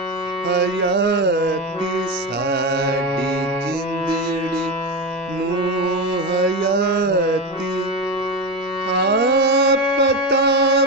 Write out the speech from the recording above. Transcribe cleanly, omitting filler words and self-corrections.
हयाती साडी जिंदड़ी नू हयाती। आ पता।